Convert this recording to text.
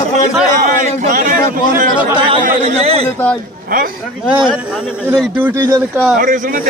Duty जन का। और इसमें।